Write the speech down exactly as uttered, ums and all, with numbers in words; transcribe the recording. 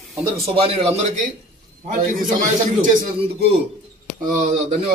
అందరికి శుభాని. వీళ్ళందరికీ ఈ సమావేశానికి చేసినందుకు ధన్యవాదాలు.